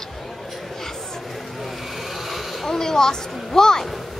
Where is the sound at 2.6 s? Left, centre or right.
Centre.